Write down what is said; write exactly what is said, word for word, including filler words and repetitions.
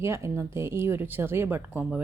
ഇന്നത്തെ ഈ ഒരു ചെറിയ ബഡ് കോംബോ.